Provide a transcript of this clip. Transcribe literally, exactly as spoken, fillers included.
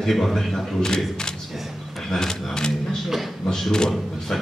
هبه، نحن projet، نحن يعني مشروع. مشروع.